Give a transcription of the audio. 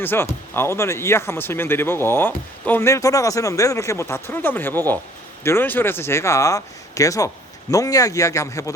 그래서 오늘은 이 약 한번 설명드려보고 또 내일 돌아가서는 내일 이렇게 뭐 다 틀을 한번 해보고 이런 식으로 해서 제가 계속 농약 이야기 한번 해보도록.